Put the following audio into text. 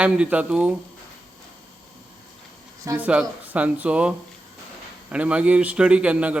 Time दिता तूं दिसाक सांजचो? आनी मागीर स्टडी केन्ना?